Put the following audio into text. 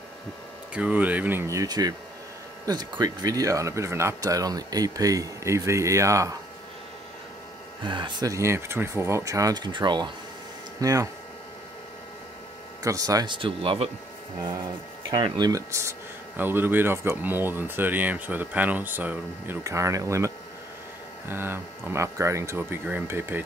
Good evening, YouTube. This is a quick video and a bit of an update on the EPEVER 30 amp 24 volt charge controller. Now, gotta say, I still love it. Current limits a little bit. I've got more than 30 amps worth of panels, so it'll current limit. I'm upgrading to a bigger MPPT.